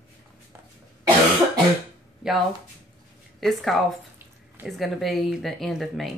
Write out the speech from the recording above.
Y'all, this cough is going to be the end of me.